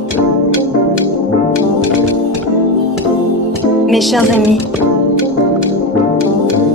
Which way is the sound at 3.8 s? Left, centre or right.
Centre.